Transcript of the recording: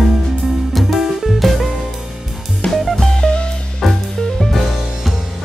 (no speech)